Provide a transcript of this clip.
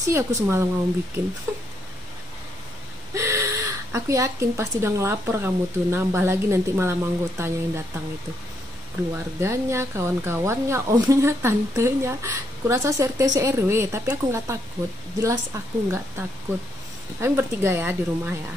Aku semalam kamu bikin. Aku yakin pasti udah ngelapor kamu tuh, nambah lagi nanti malam anggotanya yang datang itu. Keluarganya, kawan-kawannya, omnya, tantenya. Kurasa CRT CRW, tapi aku nggak takut. Jelas aku nggak takut. Kami bertiga ya di rumah ya.